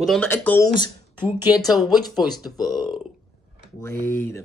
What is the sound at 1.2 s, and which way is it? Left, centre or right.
Speech, centre.